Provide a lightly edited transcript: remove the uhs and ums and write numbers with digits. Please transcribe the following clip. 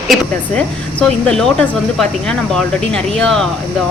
Lotus. So இந்த lotus வந்து பார்த்திங்கன்னா நம்ம ஆல்ரெடி நிறையா இந்த